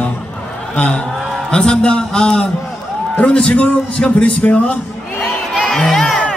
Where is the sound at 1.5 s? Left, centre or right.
Left.